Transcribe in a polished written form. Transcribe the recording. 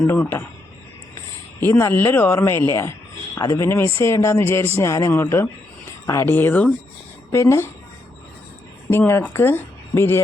മുട്ട. ഈ നല്ലൊരു ഓർമ്മയില്ലേ, അത് പിന്നെ മിസ് ചെയ്യണ്ടെന്ന് വിചാരിച്ച് ഞാനങ്ങോട്ട് ആഡ് ചെയ്തു. പിന്നെ നിങ്ങൾക്ക് ബിരിയാണി.